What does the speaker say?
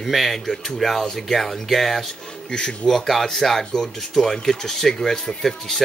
Demand your $2 a gallon gas. You should walk outside, go to the store, and get your cigarettes for 50 cents.